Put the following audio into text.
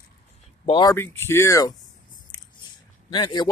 Barbecue. Man, it